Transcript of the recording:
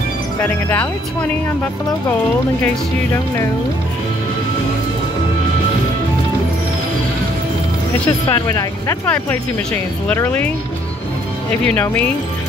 Betting $1.20 on Buffalo Gold, in case you don't know. It's just fun when that's why I play two machines. Literally, if you know me,